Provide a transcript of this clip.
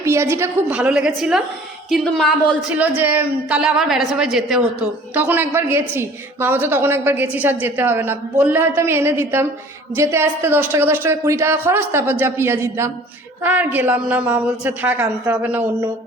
পেঁয়াজিটা খুব ভালো লেগেছিল, কিন্তু মা বলছিল যে তাহলে আবার বেড়াচাপায় যেতে হতো। তখন একবার গেছি, মা বলছে তখন একবার গেছিস আর যেতে হবে না। বললে হয়তো আমি এনে দিতাম। যেতে আসতে 10 টাকা 10 টাকা 20 টাকা খরচ, তারপর যা পেঁয়াজির দাম। আর গেলাম না, মা বলছে থাক আনতে হবে না, অন্য।